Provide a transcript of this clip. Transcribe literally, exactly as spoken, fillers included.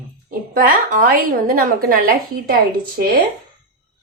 இப்போ ஆயில் வந்து நமக்கு நல்லா ஹீட் ஆயிடுச்சு.